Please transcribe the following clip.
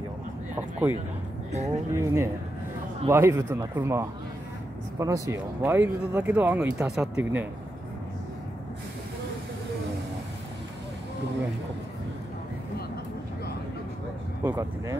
かっこいい。こういうね、ワイルドな車、素晴らしいよ。ワイルドだけど案外痛車っていうね。こういう感じね。